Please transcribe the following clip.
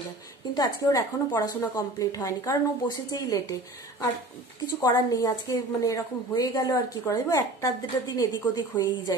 কিন্তু আজকে ওর এখনো পড়াশোনা কমপ্লিট হয়নি, কারণ ও বসেছেই লেটে, আর কিছু করার নেই। আজকে মানে এরকম হয়ে গেল, আর কি করা যাবে, একটা দুটো দিন এদিক ওদিক হয়েই যায়।